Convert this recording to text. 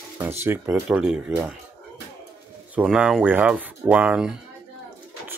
You can see potato leaf, yeah. So now we have 1,